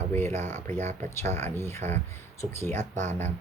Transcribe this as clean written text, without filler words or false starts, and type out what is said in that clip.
averā abyāpajjhā anīghā sukhī attānaṃ